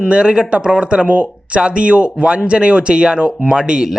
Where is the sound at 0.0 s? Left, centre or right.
Centre.